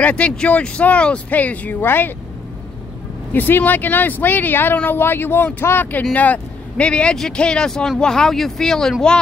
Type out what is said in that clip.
I think George Soros pays you, right? You seem like a nice lady. I don't know why you won't talk and maybe educate us on how you feel and why.